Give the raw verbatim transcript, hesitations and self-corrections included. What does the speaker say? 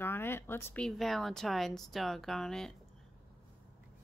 On it. Let's be Valentine's, doggone it.